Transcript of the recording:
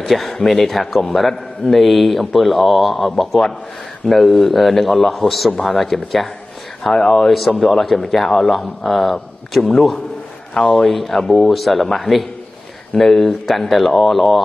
ចាស់មានន័យថាកម្រិតនៃអំពើល្អរបស់គាត់នៅនឹងអល់ឡោះស៊ុបហានាជាម្ចាស់ហើយឲ្យសូមទៅអល់ឡោះជាម្ចាស់អល់ឡោះជំនួសឲ្យអាប៊ូសាឡាម៉ាស់នេះនៅកាន់តែល្អល្អ។